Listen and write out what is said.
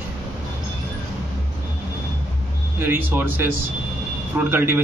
Resources, fruit cultivation.